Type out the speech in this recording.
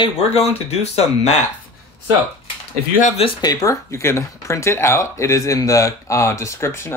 We're going to do some math. So, if you have this paper, you can print it out. It is in the description.